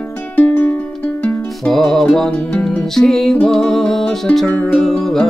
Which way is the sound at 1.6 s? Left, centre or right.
Centre.